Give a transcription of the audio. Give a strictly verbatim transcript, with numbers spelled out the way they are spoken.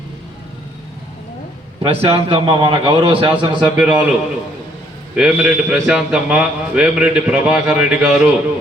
ప్రశాంతమ్మ, మన గౌరవ శాసనసభ్యురాలు వేమిరెడ్డి ప్రశాంతమ్మ, వేమిరెడ్డి ప్రభాకర్ రెడ్డి గారు.